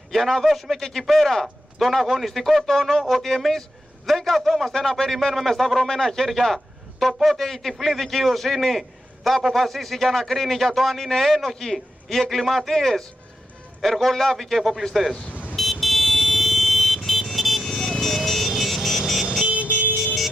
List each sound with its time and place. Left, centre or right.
0.1 s a man's voice: centre
15.2 s vehicle: left
15.5 s vehicle: centre
19.4 s vehicle: right